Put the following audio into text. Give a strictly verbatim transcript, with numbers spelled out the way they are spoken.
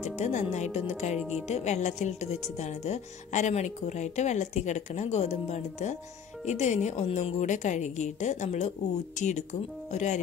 ഇട്ടിട്ട് നന്നായിട്ടൊന്ന് കഴുകിയിട്ട് വെള്ളത്തിലിട്ട് വെച്ചതാണിത്. അരമണിക്കൂറായിട്ട് വെള്ളത്തിൽ കിടക്കുന്ന ഗോതമ്പാണിത്. ഇതിന് ഒന്നും കൂടെ കഴുകിയിട്ട് നമ്മൾ ഊറ്റിയെടുക്കും. ഒരു അര.